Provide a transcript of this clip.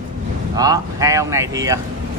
Đó, hai ông này thì.